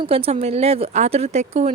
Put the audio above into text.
కొంచెం వినలేదు, ఆతురత ఎక్కువ.